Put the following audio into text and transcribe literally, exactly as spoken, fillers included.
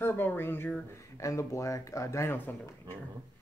Turbo Ranger and the black uh, Dino Thunder Ranger. Mm-hmm.